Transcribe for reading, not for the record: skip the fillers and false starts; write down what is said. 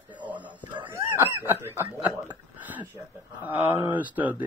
A-landslaget. Ett mål i Köpenhamn. Ja, det var stöddig.